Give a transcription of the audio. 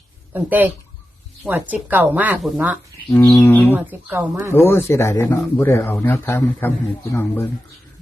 ตั้งแต่งวด19มาพุ่นเนาะ อืม งวด19มา โอ้เสียดายเลยเนาะบ่ได้เอาแนวทางมาทำให้พี่น้องเบิ่ง